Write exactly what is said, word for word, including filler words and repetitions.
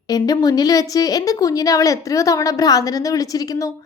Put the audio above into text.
എന്റെ മുന്നിൽ വെച്ച് എന്റെ കുഞ്ഞിനെ അവൾ എത്രയോ തവണ ഭ്രാന്തനെന്ന് വിളിച്ചിരിക്കുന്നു.